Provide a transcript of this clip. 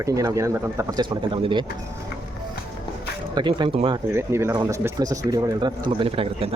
Trekking ನಾವು ಏನೇನು ಬೇಕು ಅಂತ ಪರ್ಚೇಸ್ ಮಾಡೋಕ್ಕೆ ಅಂತ ಬಂದಿದ್ದೀವಿ. ಟ್ರೆಕ್ಕಿಂಗ್ ಟೈಮ್ ತುಂಬ ಹಾಕಿದ್ದೀವಿ. ನೀವೆಲ್ಲರೂ ಒಂದಷ್ಟು ಬೆಸ್ಟ್ ಪ್ಲೇಸಸ್ ವೀಡಿಯೋಗಳು ಎಲ್ಲ ತುಂಬ ಬೆನಿಫಿಟ್ ಆಗಿರುತ್ತೆ ಅಂತ.